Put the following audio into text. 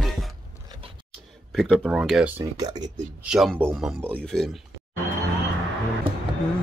Picked up the wrong gas tank. Gotta get the jumbo mumbo, you feel me?